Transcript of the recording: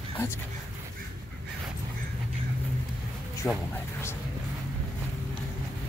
Let's go. Troublemakers.